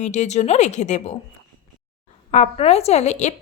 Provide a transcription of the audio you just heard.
মিনিটের জন্য রেখে দেব। আপনারা চাইলে এর